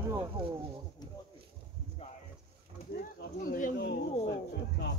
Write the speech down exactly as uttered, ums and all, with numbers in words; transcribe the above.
喎，估唔到有魚喎。